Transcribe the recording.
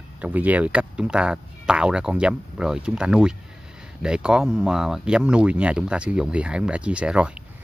Trong video thì cách chúng ta tạo ra con giấm rồi chúng ta nuôi để có mà giấm nuôi nhà chúng ta sử dụng thì Hải cũng đã chia sẻ rồi.